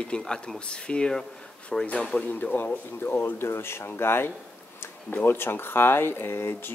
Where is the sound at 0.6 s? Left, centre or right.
Centre.